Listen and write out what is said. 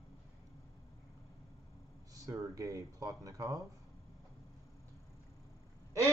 Sergei Plotnikov.